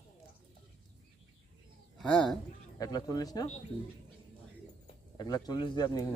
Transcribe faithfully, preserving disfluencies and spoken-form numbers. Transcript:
হ্যাঁ। এক লাখ চল্লিশ না? এক লাখ চল্লিশ দিয়ে আপনি এখানে।